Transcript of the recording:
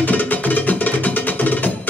(no speech)